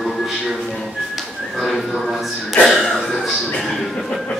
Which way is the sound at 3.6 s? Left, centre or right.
Centre.